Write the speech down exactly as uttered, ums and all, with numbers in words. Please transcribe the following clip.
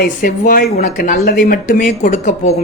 செவ்வாய் உனக்கு நல்லதை மட்டுமே கொடுக்க போகும்.